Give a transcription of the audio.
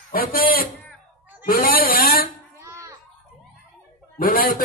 Oke, mulai ya. Mulai.